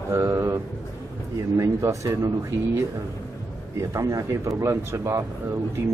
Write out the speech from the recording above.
Není to asi jednoduchý. Je tam nějaký problém třeba u týmu?